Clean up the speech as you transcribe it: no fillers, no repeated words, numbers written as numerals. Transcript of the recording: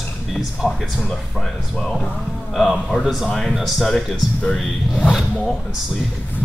These pockets from the front as well. Our design aesthetic is very minimal and sleek.